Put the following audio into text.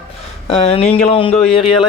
நீங்களும் உங்கள் ஏரியாவில்.